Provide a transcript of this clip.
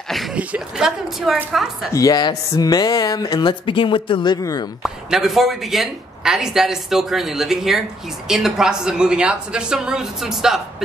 Welcome to our casa. Yes, ma'am. And let's begin with the living room. Now, before we begin, Addie's dad is still currently living here. He's in the process of moving out, so there's some rooms with some stuff. But